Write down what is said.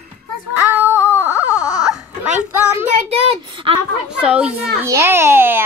Oh, my thumb. So yeah.